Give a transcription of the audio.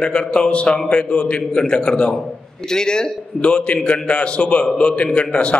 करता हूँ, शाम पे 2-3 घंटा करता हूँ। कितनी देर? 2-3 घंटा सुबह, 2-3 घंटा शाम।